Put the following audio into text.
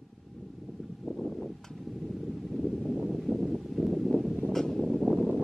(no speech)